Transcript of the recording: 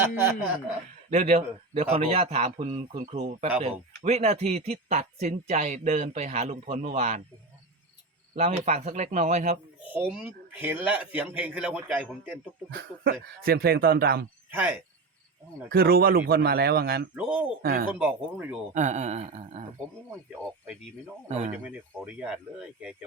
เดี๋ยวเดี๋ยวเดี๋ยวขออนุญาตถามคุณครูแป๊บหนึ่ง ครับผม วินาทีที่ตัดสินใจเดินไปหาลุงพลเมื่อวานเล่าให้ฟังสักเล็กน้อยครับ ผมเห็นแล้วเสียงเพลงขึ้นแล้วหัวใจผมเต้นตุ๊บตุ๊บตุ๊บตุ๊บเลย เสียงเพลงตอนรำ ใช่ คือรู้ว่าลุงพลมาแล้วว่างั้น รู้มีคนบอกผมอยู่ อ่าอ่าอ่าอ่าอ่า ผมว่าจะออกไปดีไหมเนาะเราจะไม่ได้ขออนุญาตเลยแกจะ